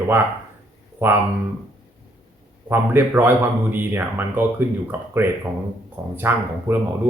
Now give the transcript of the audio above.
แต่ว่า ความเรียบร้อยความดูดีเนี่ยมันก็ขึ้นอยู่กับเกรดของช่างของผู้รับเหมาด้วย